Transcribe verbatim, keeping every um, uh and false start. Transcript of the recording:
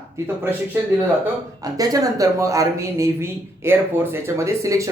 तिथं प्रशिक्षण दिलं जातं आणि त्याच्यानंतर मग army, navy, air force याच्यामध्ये सिलेक्शन.